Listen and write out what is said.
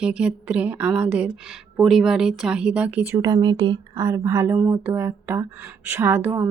সেক্ষেত্রে আমাদের পরিবারের চাহিদা কিছুটা মেটে আর ভালো মতো একটা স্বাদও।